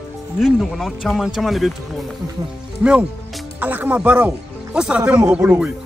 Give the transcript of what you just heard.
Ni ɲɔgɔnnaw caman caman de bɛ dugu kɔnɔ. Mais o Ala kama baara o sara tɛ mɔgɔ bolo koyi.